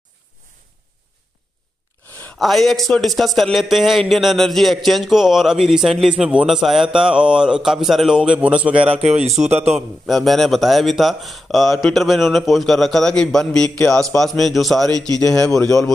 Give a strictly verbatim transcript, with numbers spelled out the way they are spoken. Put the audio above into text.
आई x को discuss कर लेते हैं, Indian energy exchange को। और अभी रिसेंटली इसमें बोनस आया था और काफ़ी सारे लोगों के बोनस वगैरह के इशू था, तो मैंने बताया भी था, ट्विटर पे इन्होंने पोस्ट कर रखा था कि वन वीक के आसपास में जो सारी चीज़ें हैं वो रिजॉल्व।